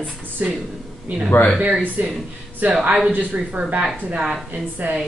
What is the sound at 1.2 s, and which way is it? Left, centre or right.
Speech, left.